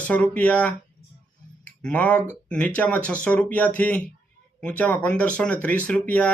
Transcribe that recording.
600 રૂપિયા. મગ નીચામાં 600 રૂપિયાથી ઊંચામાં 1530 રૂપિયા.